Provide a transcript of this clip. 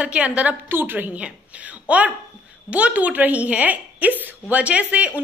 के अंदर अब टूट रही हैं और वो टूट रही हैं इस वजह से।